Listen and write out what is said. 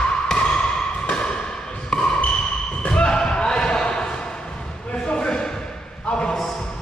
Nice.